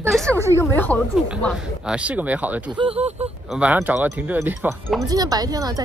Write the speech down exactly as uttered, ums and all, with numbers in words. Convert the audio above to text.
那是不是一个美好的祝福啊？啊，是个美好的祝福。晚上找个停车的地方。我们今天白天呢，在。